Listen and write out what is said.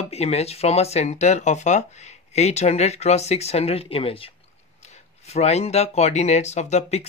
Image from a center of a 800 cross 600 image. Find the coordinates of the